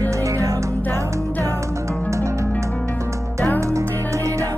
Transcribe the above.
Dum dum dum. Dum diddly dum.